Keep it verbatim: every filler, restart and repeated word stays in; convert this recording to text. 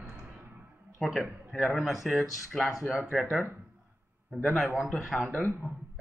Okay, error message class we have created, and then I want to handle.